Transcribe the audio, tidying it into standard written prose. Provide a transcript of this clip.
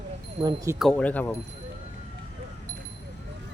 เหมือนคิโกะเลยครับผม